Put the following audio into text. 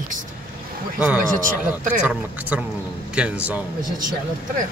Mixte. وحيت ما جاتش على الطريق. أكثر من 15. ما جاتش على الطريق.